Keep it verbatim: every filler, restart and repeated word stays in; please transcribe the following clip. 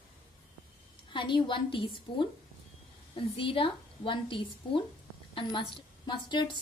honey one teaspoon, and zeera one teaspoon, and mustard, mustard.